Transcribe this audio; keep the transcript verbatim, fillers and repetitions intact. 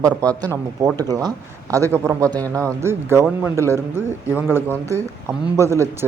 Number பார்த்து நம்ம போட்டுக்கலாம். அதுக்கப்புறம் பார்த்திங்கன்னா வந்து கவர்மெண்ட்லேருந்து இவங்களுக்கு வந்து ஐம்பது லட்சம்.